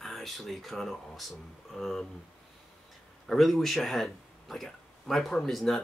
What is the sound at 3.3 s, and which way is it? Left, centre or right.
Speech, centre.